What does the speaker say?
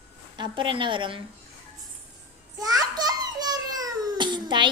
அப்புறம் என்ன வரும்? வரும்.